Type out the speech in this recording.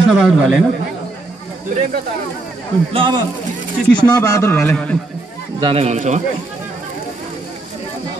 कृष्णबहादुर घले हैन? ल अब कृष्णबहादुर घले जाँदै हुनुहुन्छ उहाँ।